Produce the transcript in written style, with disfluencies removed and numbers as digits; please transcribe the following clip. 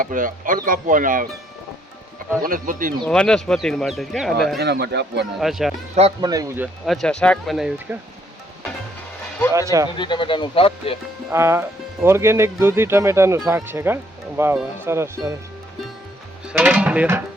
આપણે અર્ક આપવાના વનસ્પતિનું. વનસ્પતિ માટે કે? હા, એના માટે આપવાના છે. શાક બનાવ્યું છે. અચ્છા, શાક બનાવ્યું છે કે? અચ્છા. દૂધી ટમેટાનું શાક છે. આ ઓર્ગેનિક દૂધી ટમેટાનું શાક છે કા? વાહ વાહ, સરસ સરસ સરસ. લ્યો.